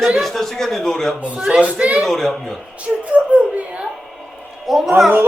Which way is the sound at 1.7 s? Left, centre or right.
Right.